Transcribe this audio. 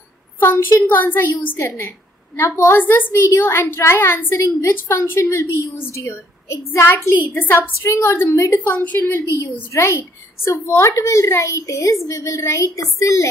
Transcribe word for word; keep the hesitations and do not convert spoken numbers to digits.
Function कौन सा use करना है? Now pause this video and try answering which function will be used here. Exactly, the substring or the mid function will be used, right? So what we'll write is, we will write select.